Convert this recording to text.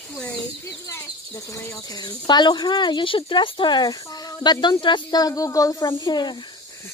Way. This way. That way, okay. Follow her. You should trust her. But don't trust the Google from here.